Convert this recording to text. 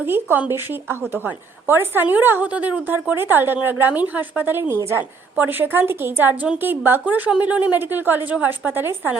কম বেশি আহত হন। পরে স্থানীয়রা আহতদের উদ্ধার করে তালডাংরা গ্রামীণ হাসপাতালে নিয়ে যান। পরে সেখান থেকেই চারজনকেই বাঁকুড়া সম্মিলনী মেডিকেল কলেজ ও হাসপাতালে স্থানান্তর।